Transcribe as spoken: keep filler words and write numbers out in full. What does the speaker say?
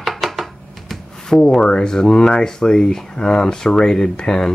Four is a nicely um, serrated pen.